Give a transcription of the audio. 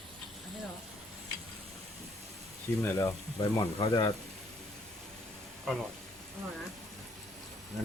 ชิมหน่อยเร็วใบหม่อนเขาจะ อร่อย อร่อยนะ